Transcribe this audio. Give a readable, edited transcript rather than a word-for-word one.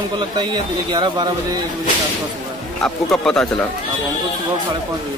हमको लगता है ये 11-12 बजे 1 बजे के आसपास हुआ है। आपको कब पता चला? अब हमको सुबह 5:30 बजे।